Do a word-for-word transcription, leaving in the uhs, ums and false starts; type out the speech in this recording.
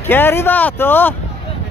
Che è arrivato?